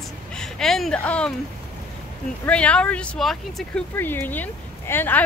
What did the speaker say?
And right now we're just walking to Cooper Union, and I